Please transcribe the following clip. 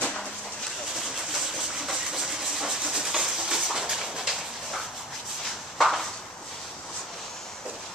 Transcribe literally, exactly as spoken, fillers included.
(no speech)